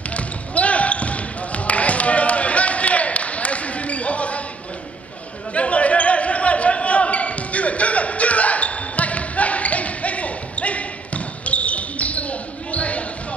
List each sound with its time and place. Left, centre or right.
0.1 s basketball bounce: left
5.5 s basketball bounce: left